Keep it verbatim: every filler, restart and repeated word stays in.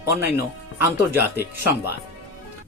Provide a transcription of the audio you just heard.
অন্যান্য আন্তর্জাতিক সংবাদ।